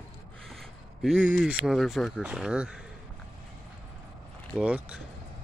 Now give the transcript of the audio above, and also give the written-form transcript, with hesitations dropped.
These motherfuckers are. Look.